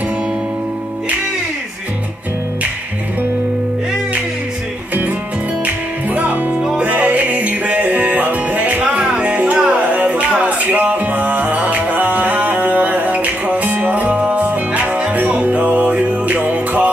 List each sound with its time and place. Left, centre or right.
5.7 s music: right
6.6 s music: centre
6.9 s music: right